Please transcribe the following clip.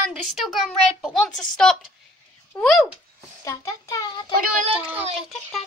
And it's still gone red, but once I stopped, woo! Da, da, da, da, What do I look like?